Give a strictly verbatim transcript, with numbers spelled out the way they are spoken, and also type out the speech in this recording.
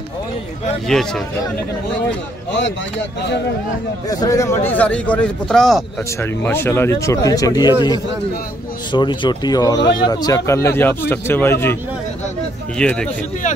ये चेक। ਇਸ ਤਰ੍ਹਾਂ ਮੰਡੀ ਸਾਰੀ ਕੋਈ ਪੁੱਤਰਾ। अच्छा जी, माशाल्लाह जी, ਝੋਟੀ ਚੰਗੀ है जी, ਸੋਹਣੀ ਝੋਟੀ। और ज़रा चेक कर लीजिए आप स्ट्रक्चर वाइज जी। ये देखें।